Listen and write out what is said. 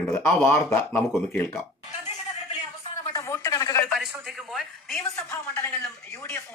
ആ വാർത്ത നമുക്കൊന്ന് കേൾക്കാം. തദ്ദേശ തെരഞ്ഞെടുപ്പിലെ അവസാനവട്ട വോട്ട് കണക്കുകൾ പരിശോധിക്കുമ്പോൾ നിയമസഭാ മണ്ഡലങ്ങളിലും UDF.